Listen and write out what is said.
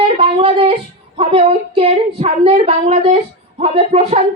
বাংলাদেশ হবে ঐক্যের, সামনের বাংলাদেশ হবে প্রশান্তি।